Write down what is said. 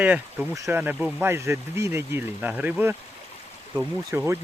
Тому що я не був майже 2 неділі на гриби, тому сьогодні.